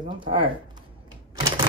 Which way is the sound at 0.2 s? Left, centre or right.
Right.